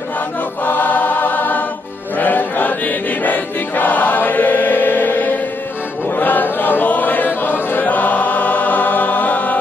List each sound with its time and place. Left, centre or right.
0.7 s choir: left
6.0 s chant: left